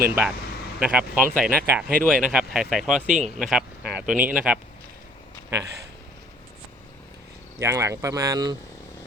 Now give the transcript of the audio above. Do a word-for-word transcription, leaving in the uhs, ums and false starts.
หมื่น บาทนะครับ พร้อมใส่หน้ากากให้ด้วยนะครับถ่ายใส่ท่อซิ่งนะครับอ่าตัวนี้นะครับ อ่า ยางหลังประมาณ